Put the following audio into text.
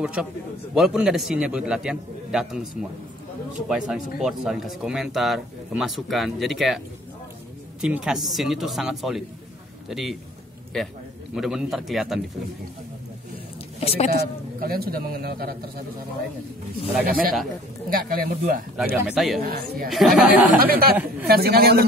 Workshop, walaupun nggak ada scene-nya buat latihan, datang semua supaya saling support, saling kasih komentar, pemasukan. Jadi kayak tim cast scene itu sangat solid. Jadi ya mudah-mudahan ntar kelihatan di film ini. Tapi kalian sudah mengenal karakter satu sama lain nggak sih? Raga Meta? Enggak, kalian berdua. Raga Meta ya. Iya. Tapi versi kalian.